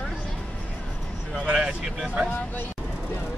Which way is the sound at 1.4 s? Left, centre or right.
Centre.